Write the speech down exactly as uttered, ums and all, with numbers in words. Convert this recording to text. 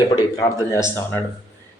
ప్రార్థన చేస్తా ఉన్నాడు.